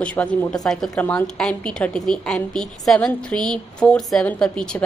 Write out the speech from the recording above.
कुशवाहा की मोटरसाइकिल क्रमांक MP 33 MP 7347 पर पीछे।